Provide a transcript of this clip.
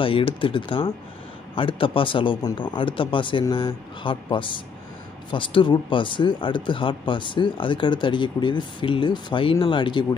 எடுத்துட்டு தான் அடுத்த பாஸ் அலோவ் பண்ணுறோம். அடுத்த பாஸ் என்ன? Hard pass. First root pass, அடுத்து ஹார்ட் பாஸு, அதுக்கடுத்து அடிக்கக்கூடியது ஃபில்லு, ஃபைனலாக அடிக்கக்கூடிய.